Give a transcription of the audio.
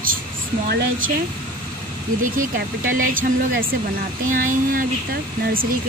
Small H है। ये देखिए कैपिटल एच हम लोग ऐसे बनाते आए हैं अभी तक नर्सरी।